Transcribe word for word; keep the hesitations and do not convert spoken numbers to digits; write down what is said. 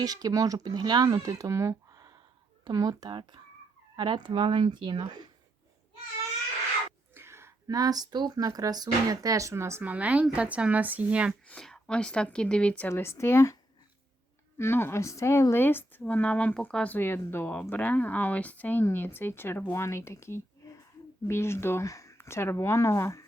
Трішки можу підглянути, тому, тому так. Ред Валентіно. Наступна красуня теж у нас маленька. Це у нас є ось такі, дивіться, листи. Ну, ось цей лист вона вам показує добре, а ось цей ні, цей червоний такий, більш до червоного.